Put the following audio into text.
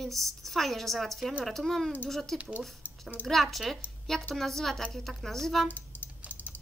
Więc fajnie, że załatwiłem. Dobra, tu mam dużo typów, czy tam graczy. Jak to nazywa, tak jak tak nazywam.